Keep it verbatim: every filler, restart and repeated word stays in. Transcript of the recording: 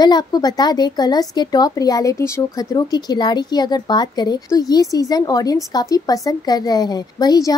आपको बता दें, कलर्स के top reality show खतरों के खिलाड़ी की अगर बात करें तो ये सीजन ऑडियंस काफी पसंद कर रहे हैं। वहीं जहां।